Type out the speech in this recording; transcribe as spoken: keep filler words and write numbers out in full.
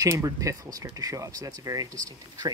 Chambered pith will start to show up, so that's a very distinctive trait.